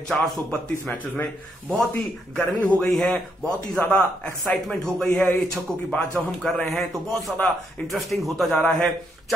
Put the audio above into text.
432 matches में। बहुत ही गर्मी हो गई है, बहुत ही ज्यादा एक्साइटमेंट हो गई है। ये छक्कों की बात जब हम कर रहे हैं तो बहुत ज्यादा इंटरेस्टिंग होता जा रहा है।